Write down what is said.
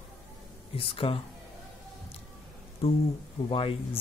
इसका 2YZ।